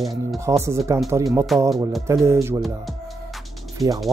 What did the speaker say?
يعني، وخاصة إذا كان طريق مطر ولا ثلج ولا في.